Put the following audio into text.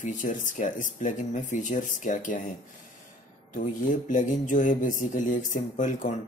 इस प्लगइन में फीचर्स क्या क्या हैं। तो ये प्लगइन जो है बेसिकली एक सिंपल।